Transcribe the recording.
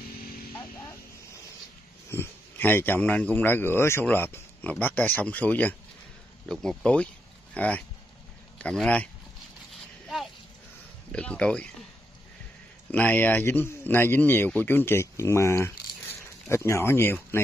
Hai chồng nên cũng đã rửa số lợp mà bắt ra xong xuôi chưa, được một túi. Rồi, cầm ra đây, được một túi. Nay dính nhiều của chú anh chị, nhưng mà ít nhỏ nhiều. Nay.